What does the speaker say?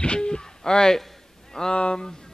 All right.